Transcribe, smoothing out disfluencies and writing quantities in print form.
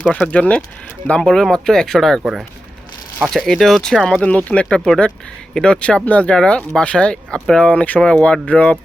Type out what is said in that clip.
কষার জন্যে দাম পড়বে মাত্র 100 টাকা করে। আচ্ছা, এটা হচ্ছে আমাদের নতুন একটা প্রোডাক্ট। এটা হচ্ছে আপনার যারা বাসায় আপনারা অনেক সময় ওয়ার্ড্রপ